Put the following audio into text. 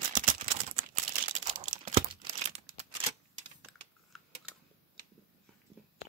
(no speech)